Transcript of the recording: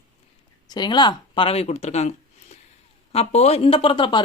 சரிங்களா? பறவை கொடுத்துருக்காங்க. அப்போது இந்த புறத்தில் பாருங்க.